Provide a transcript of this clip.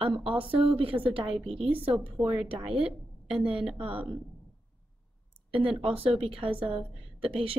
Also because of diabetes, so poor diet, and then also because of the patient.